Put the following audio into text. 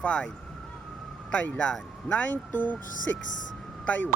5, Thailand. 926, Taiwan.